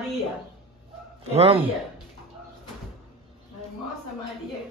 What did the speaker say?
Maria. Vamos. Mostra, Maria.